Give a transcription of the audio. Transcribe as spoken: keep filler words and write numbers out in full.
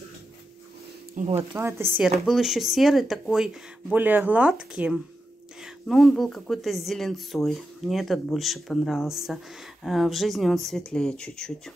Вот, ну это серый. Был еще серый такой, более гладкий, но он был какой-то с зеленцой. Мне этот больше понравился. В жизни он светлее чуть-чуть.